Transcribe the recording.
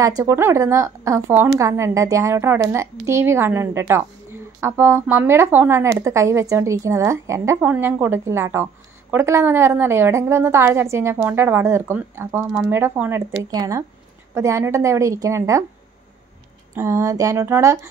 അച്ചുക്കൂട്ടൻ ഇവിടെ നിന്ന് ഫോൺ കാണുന്നുണ്ട്, ധ്യാനൂട്ടൻ അവിടെ നിന്ന് TV കാണുന്നുണ്ട് കേട്ടോ. അപ്പോൾ മമ്മിയുടെ ഫോണാണ് എടുത്ത് കൈ വെച്ചുകൊണ്ടിരിക്കുന്നത്. എന്റെ ഫോൺ ഞാൻ കൊടുക്കില്ല കേട്ടോ. കൊടുക്കില്ല എന്ന് പറഞ്ഞാൽ വേറെ ഒന്നുമല്ല, എവിടെയെങ്കിലും ഒന്ന് താഴെ ചടിച്ച് കഴിഞ്ഞാൽ ഫോണിന്റെ ഇടപാട് തീർക്കും. അപ്പോൾ മമ്മിയുടെ ഫോൺ എടുത്തിരിക്കുകയാണ്. അപ്പോൾ ധ്യാനൂട്ടൻ ദേ ഇവിടെ ഇരിക്കുന്നുണ്ട്. ധ്യാനൂട്ടനോട്.